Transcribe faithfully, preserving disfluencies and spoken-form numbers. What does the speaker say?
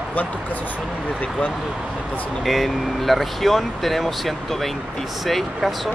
¿Cuántos casos son y desde cuándo están siendo? En la región tenemos ciento veintiséis casos.